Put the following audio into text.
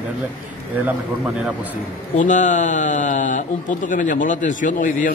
De la mejor manera posible. Un punto que me llamó la atención hoy día.